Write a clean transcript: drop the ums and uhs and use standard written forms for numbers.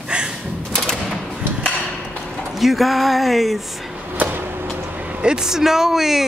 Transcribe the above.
You guys, it's snowing.